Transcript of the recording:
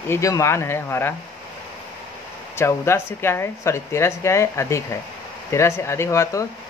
ये जो मान है हमारा 14 से क्या है, सॉरी 13 से क्या है, अधिक है। 13 से अधिक होगा तो।